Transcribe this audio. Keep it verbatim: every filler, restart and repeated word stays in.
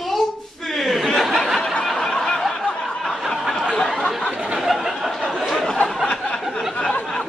Goatfish!